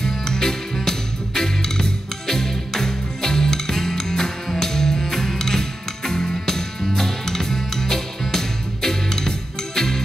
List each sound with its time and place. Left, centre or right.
0.2 s music: centre